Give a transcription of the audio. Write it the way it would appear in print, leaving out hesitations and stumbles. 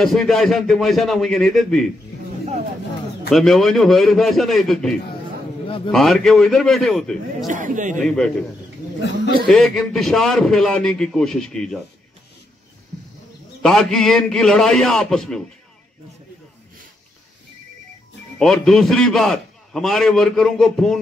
सत आसन तिम आसन ना वनकन ये बिहत। मे वन हारिथ आसन ना ये बिहत, हार के वो इधर बैठे होते? नहीं बैठे होते। एक इंतशार फैलाने की कोशिश की जाती ताकि ये इनकी लड़ाइयां आपस में उठे। और दूसरी बात, हमारे वर्करों को फोन।